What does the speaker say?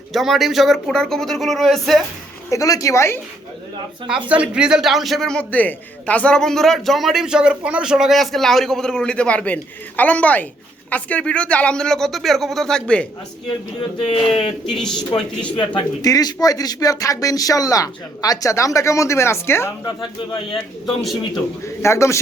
জমা ডিম সগের পোটার কবুতরগুলো রয়েছে। এগুলো কি ভাই? আফসান গ্রিজেল টাউনশিপের মধ্যে। তাছাড়া বন্ধুরা, জমা ডিম সগের 1500 টাকায় আজকে লাহোরি কবুতরগুলো নিতে পারবেন। আলম ভাই, আজকের ভিডিওতে আলহামদুলিল্লাহ কত পেয়ার কবুতর থাকবে? আজকের ভিডিওতে 30-35 পেয়ার থাকবে। 30-35 পেয়ার থাকবে ইনশাল্লাহ। আচ্ছা, দামটা কেমন দিবেন আজকে? দামটা থাকবে ভাই একদম সীমিত। একদম।